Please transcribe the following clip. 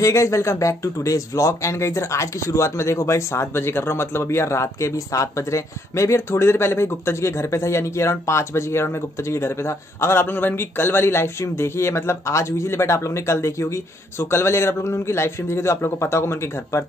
Hey guys, welcome back to today's vlog. And guys यार आज की शुरुआत में देखो भाई 7 बजे कर रहा हूँ, मतलब अभी यार रात के अभी 7 बज रहे हैं। मैं भी यार थोड़ी देर पहले भाई गुप्ता जी के घर पे था, यानी कि अराउंड 5 बजे के अराउंड मैं गुप्ता जी के घर पे था। अगर आप लोगों ने भाई उनकी कल वाली लाइव स्ट्रीम देखी है, मतलब आज हुई थी बट आप लोगों ने कल देखी होगी। सो कल वाली अगर आप लोगों ने उनकी लाइव स्ट्रीम देखी तो आप लोगों को पता होगा मैं उनके घर पर।